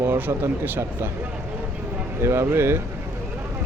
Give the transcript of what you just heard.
বড় শতাংশে 7টা। এভাবে।